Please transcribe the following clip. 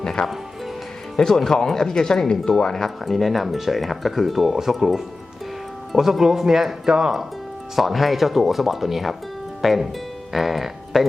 นะครับ ในส่วนของแอปพลิเคชันอีกหนึ่งตัวนะครับ อันนี้แนะนำเฉยๆนะครับ ก็คือตัว Ozo Groove Ozo Groove เนี้ยก็สอนให้เจ้าตัว Ozobot ตัวนี้ครับ เต้น เต้น